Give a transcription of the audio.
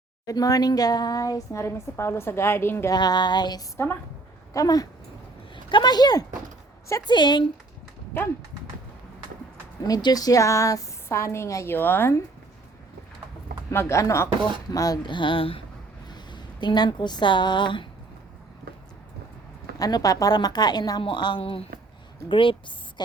Good morning, guys. Ngari mi si Paulo sa garden, guys. Come on. Come on. Come on here. Setting. Come. Medyo siya sunny ngayon. Mag ano ako, tingnan ko sa ano pa para makain na mo ang grapes.